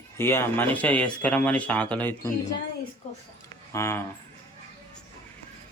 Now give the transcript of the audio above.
ఇక మనిషి వేసుకరా మనిషి, ఆకలి అవుతుంది. ఇట్లనే తీసుకొస్తా. ఆ.